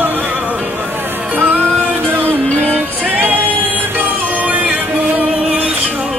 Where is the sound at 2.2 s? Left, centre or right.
Right.